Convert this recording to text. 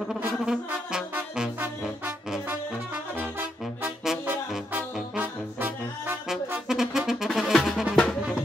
Casada me dicen que de morir, mentiras no más será, pues.